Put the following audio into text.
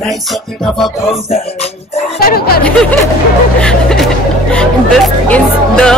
This is the